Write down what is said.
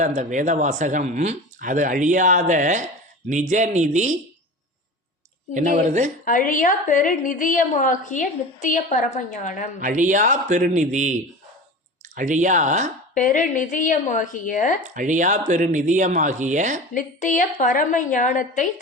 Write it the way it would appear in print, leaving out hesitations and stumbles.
அந்த வேத வாசகம் அது அழியாத நிஜநிதி என்ன வருது? அழியா பெருநிதியமாகிய நித்திய பரமஞானம். அழியா பெருநிதி, அழியா பெருநிதியமாகிய அழியா பெருநிதியமாகிய நித்திய பரமஞானத்தை.